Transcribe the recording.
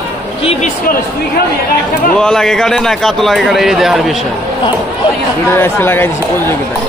কি পিস করিস তুই খাবি? বোয়াল আগে কাটে না কাতল আগে কাটে, এই দেখার বিষয়। দুটো আজকে লাগাই দিছি প্রতিযোগিতা।